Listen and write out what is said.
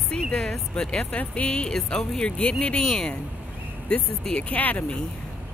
See this, but FFE is over here getting it in. This is the academy.